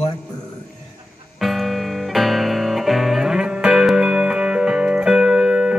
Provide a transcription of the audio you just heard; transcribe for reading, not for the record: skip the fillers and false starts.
Blackbird.